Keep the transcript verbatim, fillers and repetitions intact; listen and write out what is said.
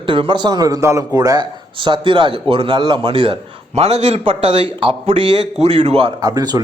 விமர்சனங்கள் இருந்தாலும் கூட சத்யராஜ் ஒரு நல்ல மனிதர், மனதில் பட்டதை அப்படியே கூறிவிடுவார் அப்படின்னு சொல்லி.